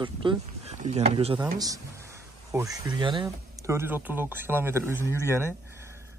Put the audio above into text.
Turibdi. Yurganini ko'rsatamiz. Xo'sh, yurgani 439 kilometr o'zini yurgani.